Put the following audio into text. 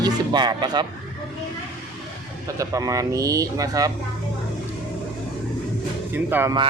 20 บาทนะครับ ก็จะประมาณนี้นะครับ ชิ้นต่อมา